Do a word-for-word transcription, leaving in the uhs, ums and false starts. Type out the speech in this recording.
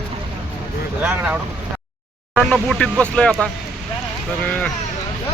मित्रांनो, बोटीत बसलोय आता तर.